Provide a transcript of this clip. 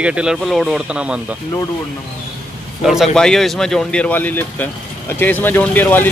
के टिलर पर लोड वोड तो ना मानता। लोड वोड ना मानता। दर्शक भाइयों इसमें जॉन डियर वाली लिफ्ट है। अच्छा इसमें जॉन डियर वाली।